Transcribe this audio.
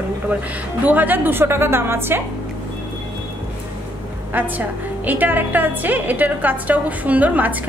2200 টাকা দাম আছে। আচ্ছা, এটা আরেকটা আছে, এটার কাজটাও খুব সুন্দর, মাঝখানে।